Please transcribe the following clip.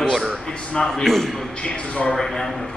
Water. It's not leaking, but chances are right now, when the